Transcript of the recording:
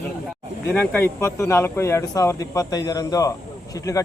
ದಿನಾಂಕ 20-4-2025ರಂದು ಶಿಡ್ಲಘಟ್ಟ.